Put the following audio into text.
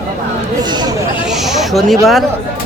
শনিবার।